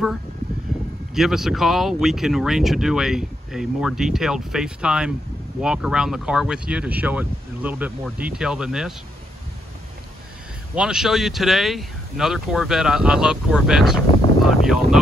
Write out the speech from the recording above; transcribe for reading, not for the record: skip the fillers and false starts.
Give us a call. We can arrange to do a more detailed FaceTime walk around the car with you to show it in a little bit more detail than this. Want to show you today another Corvette. I love Corvettes. A lot of you all know.